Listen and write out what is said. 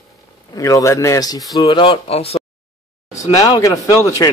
Get all that nasty fluid out also. So now we're going to fill the